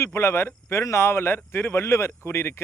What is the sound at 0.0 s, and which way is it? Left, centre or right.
Speech, left.